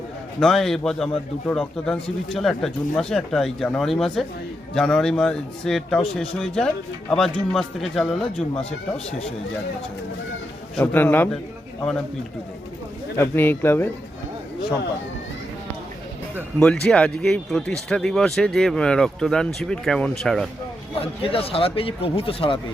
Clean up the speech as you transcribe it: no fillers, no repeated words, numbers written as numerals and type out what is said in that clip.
নয়, এবছর আমার দুটো রক্তদান শিবির চলে, একটা জুন মাসে, একটা এই জানুয়ারি মাসে। জানুয়ারি মাসেরটাও শেষ হয়ে যায়, আবার জুন মাস থেকে চালু হলে জুন মাসেরটাও শেষ হয়ে যায় এক বছরের মধ্যে। আপনার নাম? আমার নাম পিন্টু দে। আপনি এই ক্লাবের সম্পাদক। বলছি, আজকে এই প্রতিষ্ঠা দিবসে যে রক্তদান শিবির, কেমন সাড়া? আজকে যা সাড়া পেয়েছি, প্রভূত সাড়া পেয়েছি।